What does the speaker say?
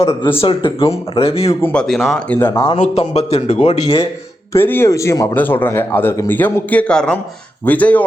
ரிசல்ட்டுக்கும் ரெவியூக்கும் பார்த்தீங்கன்னா இந்த 452 கோடியே பெரிய விஷயம் அப்படின்னு சொல்கிறாங்க. அதற்கு மிக முக்கிய காரணம் விஜயோட.